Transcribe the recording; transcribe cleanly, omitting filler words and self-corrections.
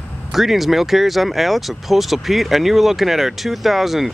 Greetings, mail carriers. I'm Alex with Postal Pete, and you were looking at our 2000.